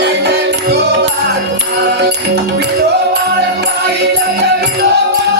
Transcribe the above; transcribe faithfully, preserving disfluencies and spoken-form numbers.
Jai Jai Vithoba Rakhumai, Vithoba Rakhumai, Jai Jai Vithoba.